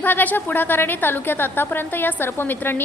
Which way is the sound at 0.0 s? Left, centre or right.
Left.